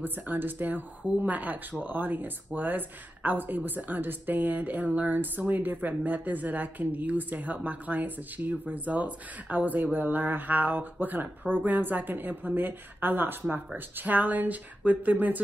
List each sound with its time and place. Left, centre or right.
0.0 s speech: right